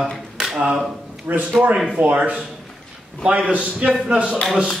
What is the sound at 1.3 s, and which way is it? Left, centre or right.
Speech, right.